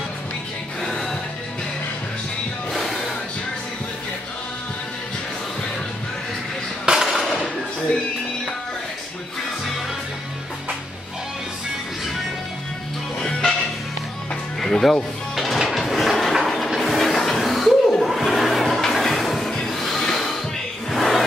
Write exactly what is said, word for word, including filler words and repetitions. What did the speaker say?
Here we go.